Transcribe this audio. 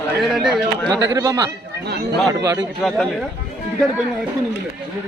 మా దగ్గర బామ్మ, అడుగు అడుగు.